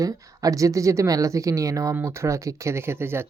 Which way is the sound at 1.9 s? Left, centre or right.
Right.